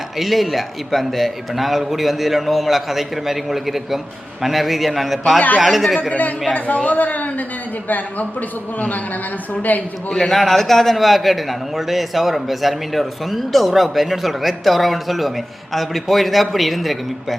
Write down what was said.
இல்லை இல்லை, இப்போ நாங்கள் கூடி வந்து இதில் நோமலாக கதைக்கிற மாதிரி உங்களுக்கு இருக்கும். மன ரீதியாக நான் அதை பார்த்து அழுதுருக்கிறேன் உண்மையாக. சகோதரன் நினைச்சு பாருங்க, எப்படி சுக்கணும் நாங்கள் மனசு உடைஞ்சு போய். இல்லை, நான் அதுக்காக தான் வா கேட்டேன். நான் உங்களுடைய சௌரம் இப்போ சர்மின்ற ஒரு சொந்த உறவு, இப்போ என்னன்னு சொல்கிறேன், ரத்த உறவுன்னு சொல்லுவோமே, அது அப்படி போயிருந்தா அப்படி இருந்திருக்கும். இப்போ.